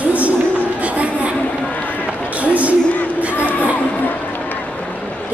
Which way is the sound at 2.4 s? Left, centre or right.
Right.